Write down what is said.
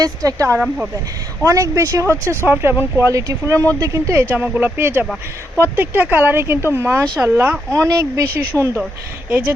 Best একটা আরাম হবে। অনেক বেশি হচ্ছে সফট এবং কোয়ালিটি ফুলের মধ্যে কিন্তু এই জামাগুলো পেয়ে যাবা। প্রত্যেকটা কালারে কিন্তু মাশাআল্লাহ অনেক বেশি সুন্দর। এই যে।